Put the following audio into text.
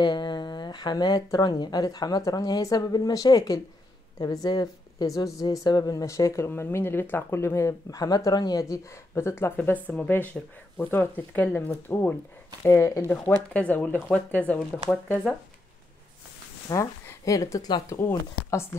حمات رانيا، قالت حمات رانيا هي سبب المشاكل. طب إزاي يا زوز هي سبب المشاكل؟ امال مين اللي بيطلع كل يوم؟ هي حمات رانيا دي بتطلع في بث مباشر وتقعد تتكلم وتقول الأخوات كذا والأخوات كذا والأخوات كذا. ها، هي اللي بتطلع تقول أصل.